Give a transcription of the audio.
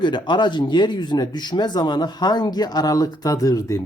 Göre aracın yeryüzüne düşme zamanı hangi aralıktadır demiş.